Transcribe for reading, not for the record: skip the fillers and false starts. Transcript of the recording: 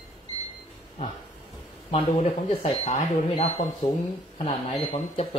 มาดูเดี๋ยวผมจะใส่ขาให้ดูนะพี่นะความสูงขนาดไหนเดี๋ยวผมจะเปิด